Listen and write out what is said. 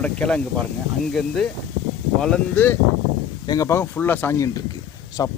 கிளை இங்கே பாருங்கள், அங்கேருந்து வளர்ந்து எங்கள் பக்கம் ஃபுல்லாக சாஞ்சின்னு இருக்குது.